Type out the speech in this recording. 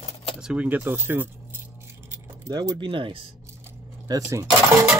Let's see if we can get those two. That would be nice. Let's see.